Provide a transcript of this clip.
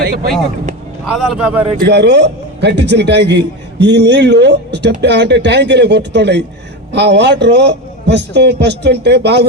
ఆదాల బాబారెడ్డి గారు కట్టించిన ట్యాంకీ. ఈ నీళ్లు స్టెప్ అంటే ట్యాంకీలే కొట్టుతున్నాయి. ఆ వాటర్ ఫస్ట్ అంటే బాగు.